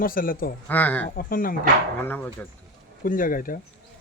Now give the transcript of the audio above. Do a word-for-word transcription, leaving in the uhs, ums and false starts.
আপনার ছেলে তো? হ্যাঁ হ্যাঁ। আপনার নাম কি? আমার নাম রজত। কোন জায়গা এটা?